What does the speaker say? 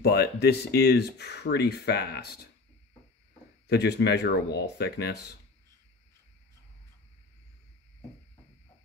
But this is pretty fast to just measure a wall thickness.